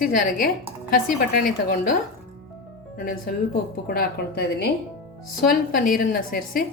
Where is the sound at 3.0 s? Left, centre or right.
Left.